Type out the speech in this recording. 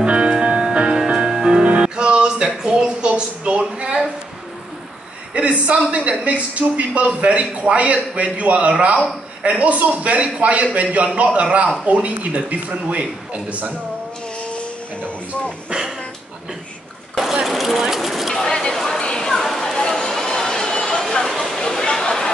Curls that old folks don't have. It is something that makes two people very quiet when you are around and also very quiet when you are not around, only in a different way. And the Son, and the Holy Spirit. Amen.